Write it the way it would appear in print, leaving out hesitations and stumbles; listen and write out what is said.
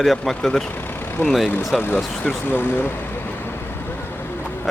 Yapmaktadır. Bununla ilgili savcılığa suç duyurusunda bulunuyorum.